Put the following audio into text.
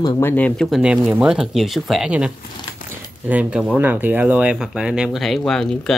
Ơn mấy anh em, chúc anh em ngày mới thật nhiều sức khỏe nha nè. Anh em cần mẫu nào thì alo em, hoặc là anh em có thể qua những kênh.